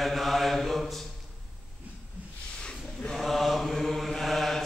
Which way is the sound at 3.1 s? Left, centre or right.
Centre.